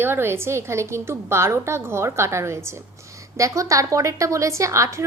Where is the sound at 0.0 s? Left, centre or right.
Right.